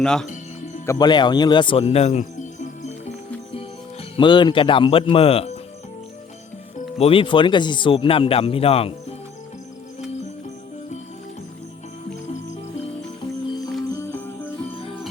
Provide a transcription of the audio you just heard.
เนาะ ก็บ่แล้ว ยังเหลือส่วนหนึ่ง มื้ออื่นก็ดำเบิดมื้อ บ่มีฝนก็สิสูบน้ำดำพี่น้อง